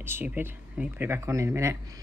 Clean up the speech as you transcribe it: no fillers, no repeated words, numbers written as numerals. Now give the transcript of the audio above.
Stupid. Let me put it back on in a minute.